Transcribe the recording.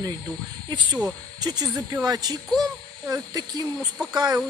еду. И все. Чуть-чуть запила чайком, таким успокаивающим.